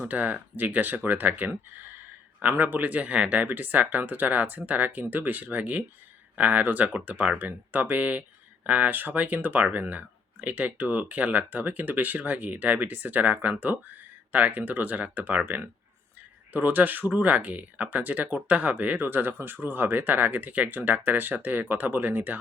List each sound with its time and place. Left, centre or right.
0.0 s speech: right